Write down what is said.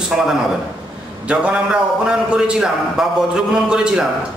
সমাধান হবে না। যখন আমরা অপনয়ন করেছিলাম বা বজ্রগুণন করেছিলাম,